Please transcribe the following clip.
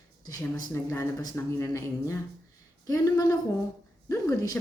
Ito siya mas naglalabas ng hinanaing niya. Kaya naman ako, doon ko din siya.